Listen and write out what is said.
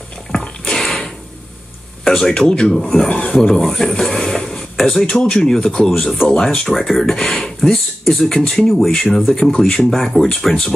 As I told you, no, what was it? As I told you near the close of the last record, this is a continuation of the completion backwards principle.